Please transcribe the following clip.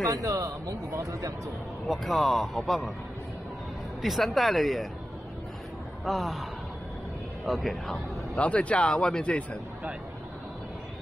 一般的蒙古包都是这样做。我靠，好棒啊！第三代了耶！啊，OK，好，然后再架外面这一层。对。